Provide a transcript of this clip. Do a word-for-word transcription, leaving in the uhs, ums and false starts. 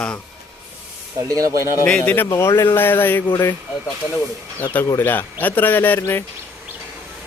ആ. കള്ളിങ്ങനെ പതിനാറ്. പിന്നെ ഇതിന്റെ മുകളിലുള്ള ഏതാ ഈ കൂട്? അത് തത്തന്റെ കൂട്. തത്തക്കൂടിലാ. എത്ര വില വരുന്നത്?